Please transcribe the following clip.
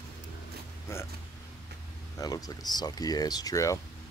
That looks like a sucky ass trail.